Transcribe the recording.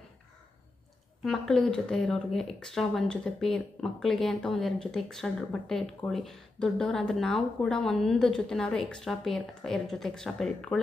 ಮಕ್ಕಳ ಜೊತೆ ಇರೋರಿಗೆ ಎಕ್ಸ್ಟ್ರಾ ಒಂದು ಜೊತೆ ಪೇರ್, ಮಕ್ಕಳಿಗೆ ಅಂತ ಒಂದೆರಡು ಜೊತೆ ಎಕ್ಸ್ಟ್ರಾ ಬಟ್ಟೆ ಇಟ್ಕೊಳ್ಳಿ. ದೊಡ್ಡವರಾದರೆ ನಾವು ಕೂಡ ಒಂದು ಜೊತೆನಾದ್ರು ಎಕ್ಸ್ಟ್ರಾ ಪೇರ್ ಅಥವಾ ಎರಡು ಜೊತೆ ಎಕ್ಸ್ಟ್ರಾ ಪೇರ್ ಇಟ್ಕೊಳ್ಳಿ.